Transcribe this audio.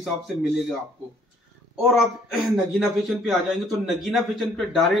हिसाब से मिलेगा आपको। और आप नगीना फैशन पे आ जाएंगे तो नगीना फैशन पे डायरेक्ट।